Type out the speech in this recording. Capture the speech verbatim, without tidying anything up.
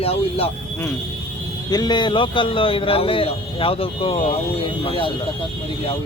ಯಾವ ಇಲ್ಲ. ಹ್ಮ್ ಇಲ್ಲಿ ಲೋಕಲ್ ಇದರಲ್ಲಿ ಇಲ್ಲ. ಯಾವುದಕ್ಕೂ ಯಾವ ಹೆಣ್ಮರಿ, ಅದಕ್ಕೆ ತಕ್ಕಂತ ಮರಿಗಳು ಯಾವ.